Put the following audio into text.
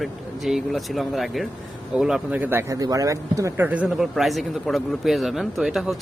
যেইগুলো ছিল আমাদের আগের, ওগুলো আপনাদেরকে দেখা দিব। আর একদম একটা রিজনেবল প্রাইসে কিন্তু প্রোডাক্টগুলো পেয়ে যাবেন। তো এটা হচ্ছে।